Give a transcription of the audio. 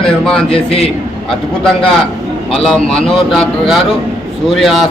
నిర్మాణం చేసి అద్భుతంగా మళ్ళా మనోహర్ డాక్టర్ గారు సూర్య.